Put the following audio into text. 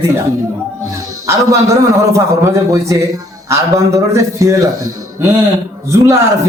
দিলাম। আর বান্দরে মনে করো ফাঁকর মাঝে বইছে, আর বান্দরের যে ফেল আছে, জুলার।